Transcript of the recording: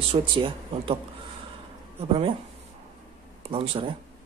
Switch ya untuk apa namanya launcher ya.